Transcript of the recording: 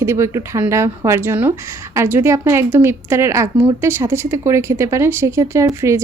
দিব একটু ঠান্ডা হওয়ার জন্য। আর যদি আপনার একদম ইফতারের আগ মুহূর্তে সাথে সাথে করে খেতে পারেন, সেক্ষেত্রে আর ফ্রিজে